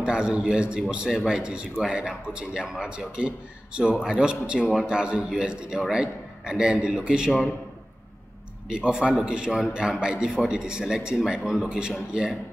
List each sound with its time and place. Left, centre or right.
0.0 s a man's voice: centre
4.8 s a man's voice: centre
8.6 s a man's voice: centre